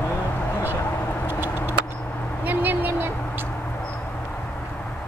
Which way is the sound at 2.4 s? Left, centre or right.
Right.